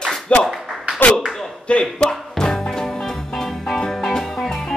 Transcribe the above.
2, 1, 2, 3, va.